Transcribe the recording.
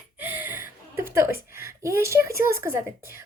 Тобто ось. І ще я хотіла сказати,